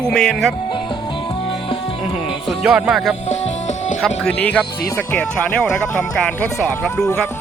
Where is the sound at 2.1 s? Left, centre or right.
Centre.